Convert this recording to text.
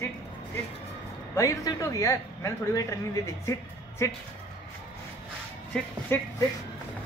Sit sit. भाई ये तो सिट हो गई यार, मैंने थोड़ी बहुत training they the. Sit sit sit sit sit.